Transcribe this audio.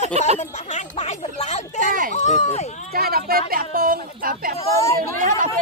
បើមិនបង្ហាញបាយមិនឡើងទេ ចាដល់ពេលពាក់ពងពាក់ពងរៀងនេះដល់ពេល។